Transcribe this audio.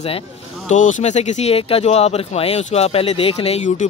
हैं, तो उसमें से किसी एक का जो आप रखवाएं उसको आप पहले देख लें यूट्यूब।